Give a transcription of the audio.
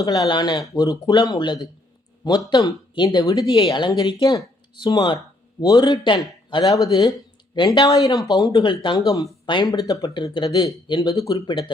களாலான ஒரு குளம் உள்ளது. மொத்தம் இந்த விடுதியை அலங்கரிக்க சுமார் 1 டன், அதாவது 2000 பவுண்டுகள் தங்கம் பயன்படுத்தப்பட்டிருக்கிறது என்பது குறிப்பிடத்தக்கது.